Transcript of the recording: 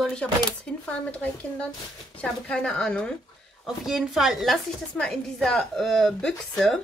Soll ich aber jetzt hinfahren mit 3 Kindern? Ich habe keine Ahnung. Auf jeden Fall lasse ich das mal in dieser Büchse.